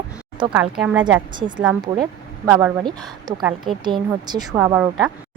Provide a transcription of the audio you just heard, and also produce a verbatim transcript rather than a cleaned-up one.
তো কালকে আমরা যাচ্ছি ইসলামপুরে বাবার বাড়ি। তো কালকে ট্রেন হচ্ছে সোয়া বারোটা।